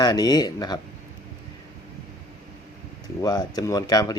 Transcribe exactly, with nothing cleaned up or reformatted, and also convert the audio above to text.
นี้นะครับ ถือว่าจำนวนการผลิต